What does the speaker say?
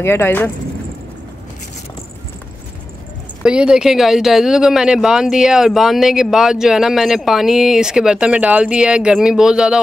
गया डाइजल। तो ये देखें गाइस, डाइजल को मैंने बांध दिया है और बांधने के बाद जो है ना मैंने पानी इसके बर्तन में डाल दिया है। गर्मी बहुत ज़्यादा।